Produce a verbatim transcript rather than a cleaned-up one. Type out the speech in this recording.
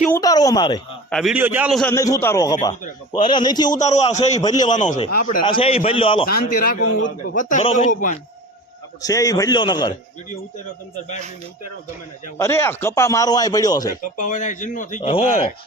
ઉતારવો મારે. આ વિડીયો ચાલુ છે, નથી ઉતારવો કપા. અરે નથી ઉતારવો, આ છે ઈ ભરી લેવાનો છે. આ છે ઈ ભરી લો, હાલો. શાંતિ રાખો, હું બતાવી બરોબર. દઉં પણ. છે ઈ ભરી લો નકર. વિડીયો ઉતાર્યો તમ તાર બહાર જઈને ઉતાર્યો ગમે ને જ્યાં. અરે આ કપા મારો અહીં પડ્યો છે. કપા હોય ત્યાં જીન્નો થઈ ગયો. હું.